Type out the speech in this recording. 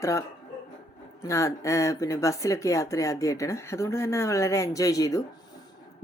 പിന്നെ ബസ്സിലൊക്കെ യാത്ര ആദ്യമായിട്ടാണ്. അതുകൊണ്ട് തന്നെ വളരെ എൻജോയ് ചെയ്തു.